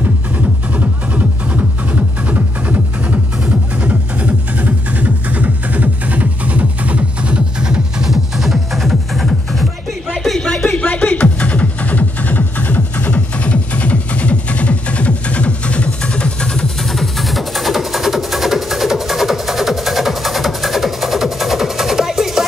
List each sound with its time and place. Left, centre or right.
0.7 s music: right
8.1 s music: centre
10.1 s a sound: centre
10.8 s music: left; by 16.7 s centre
16.9 s music: centre